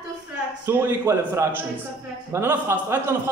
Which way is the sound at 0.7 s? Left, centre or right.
Centre.